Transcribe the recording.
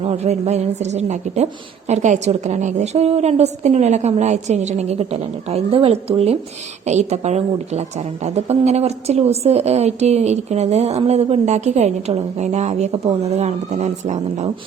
Order വരുമ്പോൾ അതിനനുസരിച്ച് ഉണ്ടാക്കിയിട്ട് അവർക്ക് അയച്ചു കൊടുക്കലാണ്. ഏകദേശം ഒരു 2 ദിവസത്തിനുള്ളിലൊക്കെ നമ്മൾ അയച്ചു കഴിഞ്ഞിട്ടുണ്ടെങ്കിൽ കിട്ടലുണ്ട് കേട്ടോ. ഇത് വെളുത്തുള്ളിയും ഈത്തപ്പഴവും കൂടിയിട്ടുള്ള അച്ചാറുണ്ട്. അതിപ്പോൾ ഇങ്ങനെ കുറച്ച് ലൂസ് ആയിട്ട് ഇരിക്കണത് നമ്മളിതിപ്പോൾ ഉണ്ടാക്കി കഴിഞ്ഞിട്ടുള്ളൂ. അതിന്റെ ആവിയൊക്കെ പോകുന്നത് കാണുമ്പോൾ തന്നെ മനസ്സിലാവുന്നുണ്ടാവും.